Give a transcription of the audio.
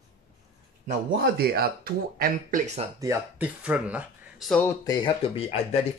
Now, while they are two end plates, they are different, so they have to be identified.